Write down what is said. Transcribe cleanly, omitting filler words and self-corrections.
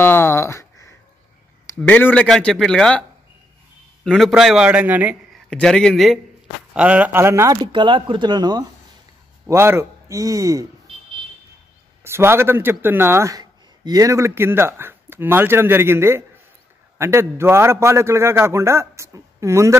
బేలూరులో కానీ చెప్పినట్లుగా నునుపురాయి వాడడం కానీ జరిగింది. అలనాటి కళాకృతులను వారు ఈ స్వాగతం చెప్తున్న ఏనుగుల కింద మలచడం జరిగింది. అంటే ద్వారపాలకులుగా కాకుండా ముందర.